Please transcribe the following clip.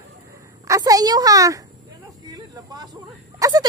Asa inyo ha? Asa to?